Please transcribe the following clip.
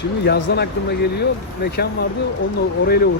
Şimdi yazdan aklıma geliyor. Mekan vardı. Onunla orayla.